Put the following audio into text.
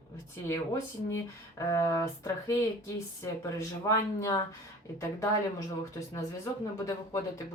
Цієї осені, страхи якісь, переживання і так далі. Можливо, хтось на зв'язок не буде виходити.